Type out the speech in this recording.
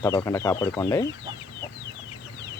తడవకుండా కాపాడుకోండి.